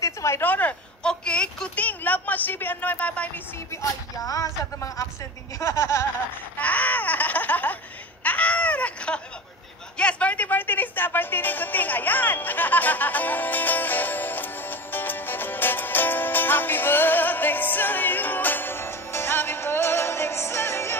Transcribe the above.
To my daughter. Okay, Kuting, love mo, CB, ano, bye-bye, Miss CB. Ayan, sarap ng mga accent ninyo. Nako. Yes, birthday ni Kuting. Ayan. Happy birthday to you. Happy birthday to you.